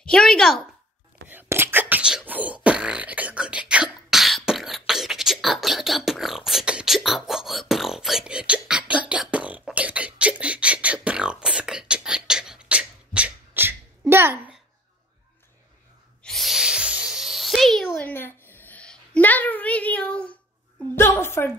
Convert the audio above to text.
Here we go. Done. See you in another video. Don't forget.